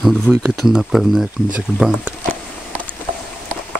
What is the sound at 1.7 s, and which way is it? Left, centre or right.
Speech, centre.